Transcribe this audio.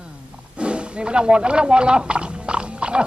นี่ไม่ต้องหมดนะไม่ต้องหมดหรอก